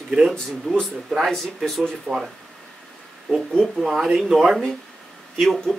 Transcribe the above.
Grandes indústrias trazem pessoas de fora. Ocupam uma área enorme e ocupam.